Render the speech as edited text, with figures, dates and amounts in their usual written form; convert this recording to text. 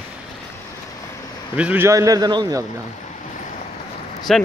Biz bu cahillerden olmayalım yani. Sen